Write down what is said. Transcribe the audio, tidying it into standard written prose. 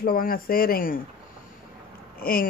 Lo van a hacer en